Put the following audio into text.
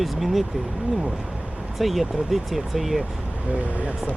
Змінити не можна. Це є традиція, це є, як сказати,